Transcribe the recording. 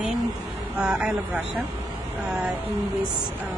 Name I Love Russia in this.